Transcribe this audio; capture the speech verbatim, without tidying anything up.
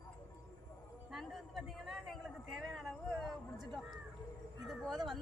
நண்டு வந்து பார்த்திங்கன்னா எங்களுக்கு தேவையான அளவு பிடிச்சிட்டோம். இது போதும். வந்து.